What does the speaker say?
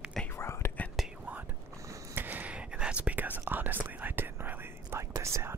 A Rode NT1. And that's because honestly I didn't really like the sound.